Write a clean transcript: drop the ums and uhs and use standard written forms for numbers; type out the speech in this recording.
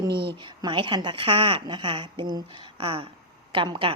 มีไม้ทันตคาตนะคะเป็น กำกับ